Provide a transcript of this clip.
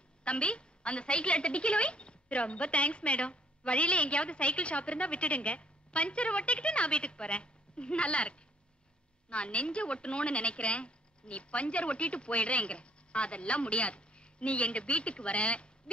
தம்பி, அந்த சைக்கிள் எடுத்து டிக்கில வை. ரொம்ப thanks madam. வழியில எங்கேயாவது சைக்கிள் ஷாப் இருந்தா விட்டுடுங்க. பஞ்சர் ஒட்டிக்கிட்டு நான் வீட்டுக்கு போறேன். நல்லா இருக்கு. நான் நெஞ்ச ஒட்டணும்னு நினைக்கிறேன், நீ பஞ்சர் ஒட்டிட்டு போயிடுறேங்கிற. அதெல்லாம் முடியாது. நீ எங்க வீட்டுக்கு வர.